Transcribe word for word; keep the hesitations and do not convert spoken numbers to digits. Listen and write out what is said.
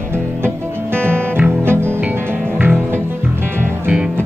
(no speech)